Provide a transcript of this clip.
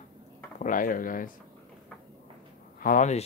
Poor lighter, guys. How long did